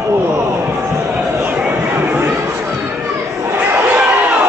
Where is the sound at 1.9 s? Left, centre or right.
Right.